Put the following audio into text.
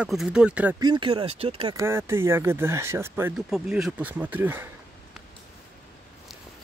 Так вот вдоль тропинки растет какая-то ягода. Сейчас пойду поближе посмотрю.